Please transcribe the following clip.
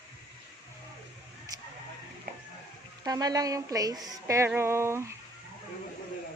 Tama lang yung place, pero.